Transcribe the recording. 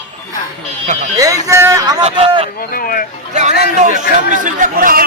এই যে আমাদের যে আনন্দ উৎসব মিছিলটা করা।